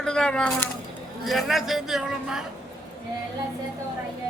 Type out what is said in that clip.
தான் வாங்கணும். இது எல்லாம் சேர்த்து எவ்வளோம்மா? எல்லாம் சேர்த்து ஒரு 5000.